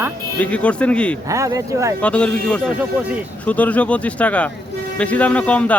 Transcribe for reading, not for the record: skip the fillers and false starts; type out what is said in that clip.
বিক্রি করছেন কি? হ্যাঁ, বেচি ভাই। কত করে বিক্রি করছেন? 1725। 1725 টাকা। বেশি দাম না কম দাম?